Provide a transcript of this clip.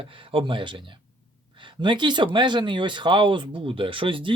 обмеження. Ну, якийсь обмежений ось хаос буде. Щось.